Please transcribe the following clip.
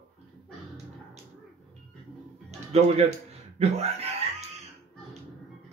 Go again. Go again.